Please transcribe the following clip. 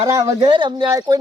તારા વગર અમને આ કોઈ.